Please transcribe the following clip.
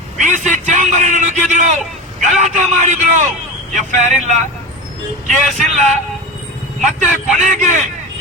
VC chamber ಅನ್ನು ನುಗ್ಗಿದ್ರು, ಗಲಾಟೆ ಮಾಡಿದ್ರು. ಎಫ್ಐಆರ್ ಇಲ್ಲ, ಕೇಸ್ ಇಲ್ಲ. ಮತ್ತೆ ಕೊನೆಗೆ.